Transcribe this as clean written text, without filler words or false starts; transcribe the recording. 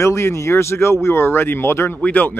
Million years ago we were already modern? We don't know.